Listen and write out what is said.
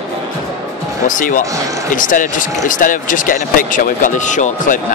We'll see what, instead of just getting a picture, we've got this short clip now.